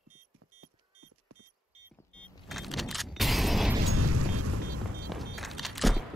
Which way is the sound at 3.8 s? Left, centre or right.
Right.